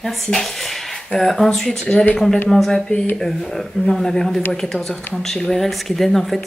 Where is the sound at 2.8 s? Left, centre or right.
Centre.